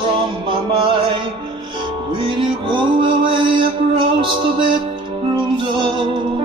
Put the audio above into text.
From my mind. Will you go away across the bedroom door?